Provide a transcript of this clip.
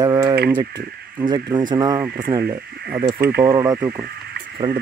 தேவை இன்ஜெக்டர் இருந்துச்சுன்னா பிரச்சனை இல்லை, அதை ஃபுல் பவரோட தூக்கும். ஃப்ரண்ட்.